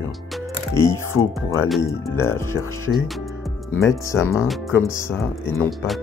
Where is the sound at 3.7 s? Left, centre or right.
Centre.